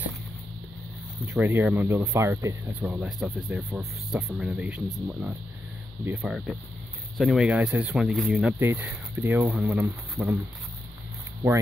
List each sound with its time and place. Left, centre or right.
1.3 s speech: centre
6.0 s speech: centre